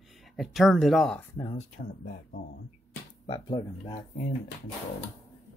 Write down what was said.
It turned it off. Now let's turn it back on by plugging back in the controller.